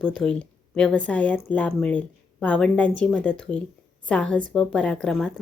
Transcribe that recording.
होईल. व्यवसायात लाभ मिळेल. भावंडांची मदत होईल. साहस व पराक्रमात.